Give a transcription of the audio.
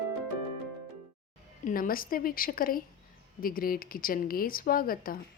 ನಮಸ್ತೆ ವೀಕ್ಷಕರೇ, the great ಕಿಚನ್ಗೆ ಸ್ವಾಗತ.